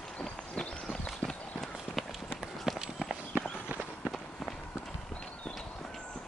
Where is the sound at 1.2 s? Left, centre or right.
Centre.